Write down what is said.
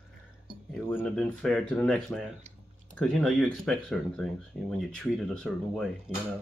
It wouldn't have been fair to the next man. Because, you know, you expect certain things when you're treated a certain way.